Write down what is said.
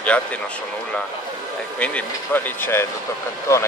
Gli altri non so nulla. E quindi poi lì c'è il dottor Cantone.